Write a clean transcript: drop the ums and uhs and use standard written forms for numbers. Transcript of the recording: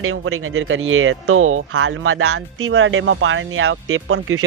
Dam ઉપર એક નજર કરીએ તો હાલમાં દાંતીવાડા ડેમમાં પાણીની આવક 53 ક્યુસેક.